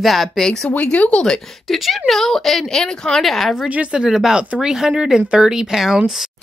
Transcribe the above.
that big, so we Googled it. Did you know an anaconda averages at about 330 pounds?